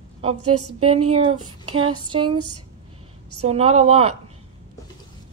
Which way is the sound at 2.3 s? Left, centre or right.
Right.